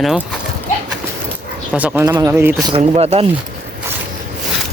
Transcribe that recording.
Ano? Pasok na naman kami dito sa kagubatan.